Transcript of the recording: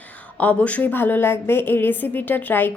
অবশ্যই ভালো লাগবে। এই রেসিপিটা ট্রাই।